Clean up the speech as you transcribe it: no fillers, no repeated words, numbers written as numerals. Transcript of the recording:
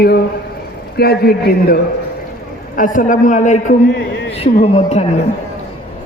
Graduate বৃন্দ, আসসালামু আলাইকুম, শুভ মধ্যাহ্ন।